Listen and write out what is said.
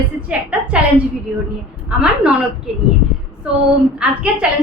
এসেছি একটা challenge video নিয়ে, আমার ননদকে নিয়ে। সো আজকের চ্যালেঞ্জ।